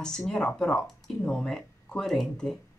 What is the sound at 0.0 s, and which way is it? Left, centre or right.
Speech, centre.